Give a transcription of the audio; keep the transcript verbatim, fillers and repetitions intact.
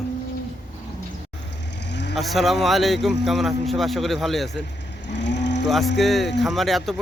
আসসালামু আলাইকুম, কেমন আছেন সবাই? আশা করি ভালোই আছেন। তো আজকে খামারে এত।